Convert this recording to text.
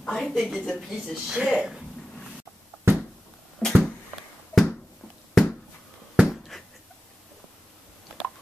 I think it's a piece of shit.